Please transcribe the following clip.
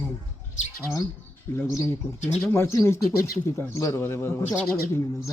आणि लग्न हे करतो. ह्याच्या माहिती नाही ती परिस्थिती काय. बरोबर आहे, बरोबर. कुठं आम्हाला ते नाही.